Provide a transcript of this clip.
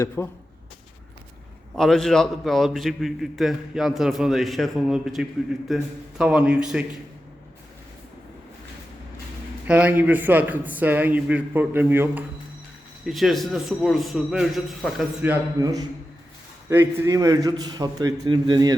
Depo. Aracı rahatlıkla alabilecek büyüklükte, yan tarafına da eşya konulabilecek büyüklükte, tavanı yüksek. Herhangi bir su akıntısı, herhangi bir problemi yok. İçerisinde su borusu mevcut fakat suyu akmıyor. Elektriği mevcut. Hatta elektriğini bir deneyelim.